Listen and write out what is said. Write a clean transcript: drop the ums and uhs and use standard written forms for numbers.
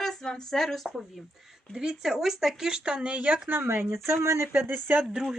Зараз вам все розповім. Дивіться, ось такі штани, як на мені. Це в мене 52